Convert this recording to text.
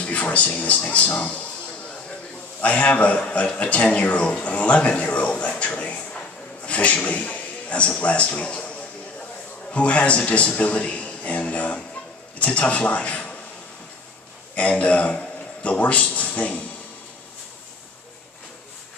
Before I sing this next song. I have a 10-year-old, an 11-year-old actually, officially, as of last week, who has a disability, and it's a tough life. And the worst thing